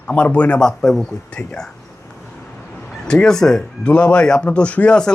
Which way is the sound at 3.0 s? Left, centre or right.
Centre.